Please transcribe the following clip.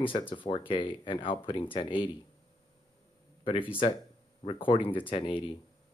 Set to 4K and outputting 1080. But if you set recording to 1080,